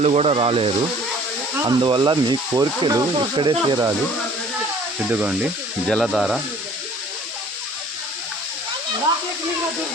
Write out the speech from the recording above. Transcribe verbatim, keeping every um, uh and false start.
కూడా రాలేరు. అందువల్ల మీ కోరికలు ఇక్కడే తీరాలి. ఇదిగోండి జలధార.